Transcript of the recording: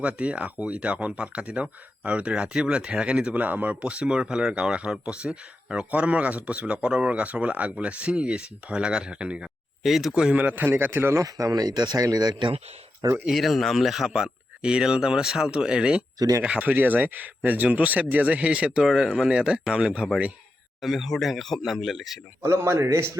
কাটি আকৌ এতিয়া অকণমান পাত কাটি দিওঁ। আৰু ৰাতি বোলে ঢেৰেকনিটো বোলে আমাৰ পশ্চিমৰ ফালৰ গাঁৱৰ এখনত পচি আৰু কদমৰ গাছত পচি বোলে কদমৰ গাছৰ বোলে আগ বোলে ছিঙি গৈছে, ভয় লগা ঢেৰেকনি। এইটুকু হিমালয়ত থানি কাটি ল'লোঁ, তাৰমানে এতিয়া ছাগলীকেইটাক দিওঁ। আৰু এইডাল নাম লেখা পাত, এইডাল তাৰমানে ছালটো এৰি যদি এনেকৈ হাত থৈ দিয়া যায়, মানে যোনটো চেপ দিয়া যায় সেই চেপটোৰ মানে ইয়াতে নাম লিখিব পাৰি। আমি সৰুতে এনেকৈ খুব নামবিলাক লিখিছিলোঁ। অলপমান ৰেষ্ট।